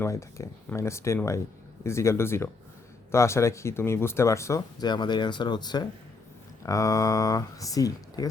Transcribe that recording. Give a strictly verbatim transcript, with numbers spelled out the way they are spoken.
Y থাকে, minus ten y is equal to zero। তো আশা রাখি তুমি বুঝতে পারছো যে আমাদের অ্যান্সার হচ্ছে সি, ঠিক আছে।